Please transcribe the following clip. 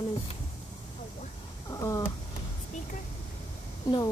Is Speaker? No.